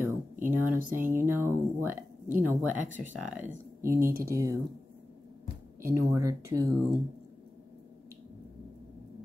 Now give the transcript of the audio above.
You know what I'm saying? You know what exercise you need to do in order to